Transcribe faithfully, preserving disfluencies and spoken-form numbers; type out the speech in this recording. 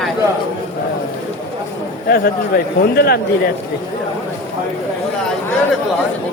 হ্যাঁ সাদিল ভাই, ফোন দিলাম দি রাত্রে।